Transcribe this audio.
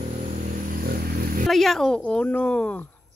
Laya o, uno.